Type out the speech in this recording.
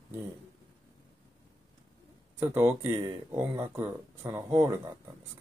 に、ちょっと大きい音楽、そのホールがあったんです。